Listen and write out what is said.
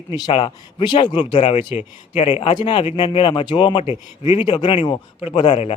શાળા વિશાળ ગ્રુપ ધરાવે છે, ત્યારે આજના આ વિજ્ઞાન મેળામાં જોવા માટે વિવિધ અગ્રણીઓ પણ પધારેલા.